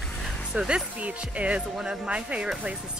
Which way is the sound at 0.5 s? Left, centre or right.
Centre.